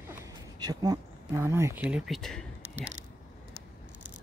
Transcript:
Și acum, nu e că e lipit. Ia.